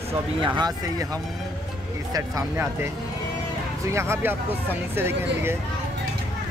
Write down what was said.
तो अभी यहाँ से ही हम इस साइड सामने आते हैं। तो यहाँ भी आपको समोसे देखने मिल गए।